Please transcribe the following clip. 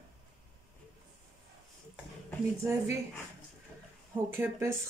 Մի ձևի հոգեպես։